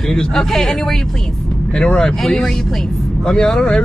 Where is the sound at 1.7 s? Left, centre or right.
Left.